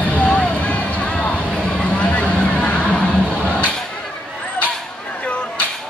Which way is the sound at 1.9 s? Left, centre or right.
Left.